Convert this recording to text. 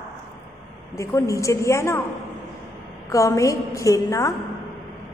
देखो नीचे दिया है ना, क में खेलना।